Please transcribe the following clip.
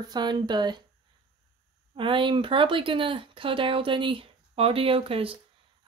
Fun, but I'm probably gonna cut out any audio because